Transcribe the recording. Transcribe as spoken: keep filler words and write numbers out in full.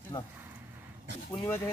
না, পূর্ণিমা।